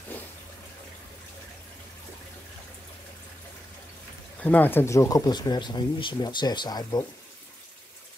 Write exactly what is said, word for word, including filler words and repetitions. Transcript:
I might tend to do a couple of scrapes, I think, just to be on the safe side, but.